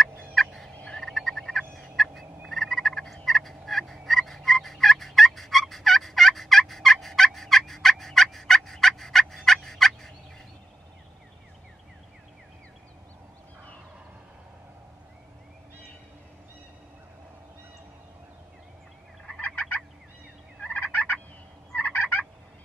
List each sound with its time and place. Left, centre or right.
0.0 s fowl: centre
2.5 s frog: centre
3.3 s gobble: centre
19.4 s gobble: left